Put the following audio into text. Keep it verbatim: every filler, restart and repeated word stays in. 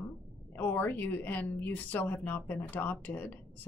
Or you and you still have not been adopted. So.